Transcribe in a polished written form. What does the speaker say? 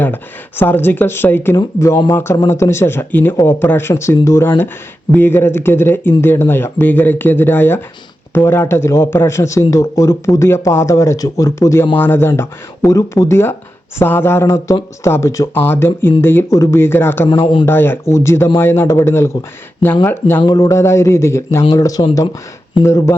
Surgical സ്ട്രൈക്കിനും വ്യോമാക്രമണത്തിനു ശേഷം ഇനി operation സിന്ദൂരാണ് ഭീകരതയ്ക്കെതിരെ ഇന്ത്യയുടെ നയം. ഭീകരതയ്ക്കെതിരായ പോരാട്ടത്തിൽ ഓപ്പറേഷൻ സിന്ദൂർ ഒരു പുതിയ പാത വരച്ചു, ഒരു പുതിയ മാനദണ്ഡം, ഒരു പുതിയ സാധാരണത്വം സ്ഥാപിച്ചു. ആദ്യം ഇന്ത്യയിൽ ഒരു ഭീകരാക്രമണം ഉണ്ടായാൽ ഉചിതമായ നടപടി നൽകും. ഞങ്ങൾ ഞങ്ങളുടേതായ രീതിയിൽ, ഞങ്ങളുടെ സ്വന്തം.